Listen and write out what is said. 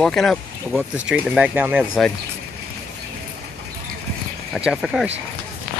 Walking up, we'll go up the street and back down the other side. Watch out for cars.